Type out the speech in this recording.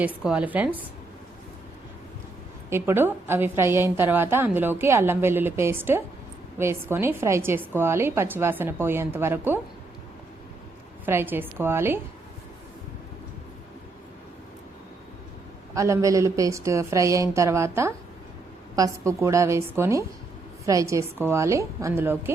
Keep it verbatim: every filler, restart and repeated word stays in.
చేసుకోవాలి ఫ్రెండ్స్. ఇప్పుడు అవి ఫ్రై అయిన తర్వాత అందులోకి అల్లం వెల్లుల్లి పేస్ట్ వేసుకొని ఫ్రై చేసుకోవాలి. పచ్చివాసన పోయేంత వరకు ఫ్రై చేసుకోవాలి. అల్లం వెల్లుల్లి పేస్ట్ ఫ్రై అయిన తర్వాత పసుపు కూడా వేసుకొని ఫ్రై చేసుకోవాలి అందులోకి.